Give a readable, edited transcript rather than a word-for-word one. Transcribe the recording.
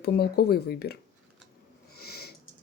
Помилковий вибір.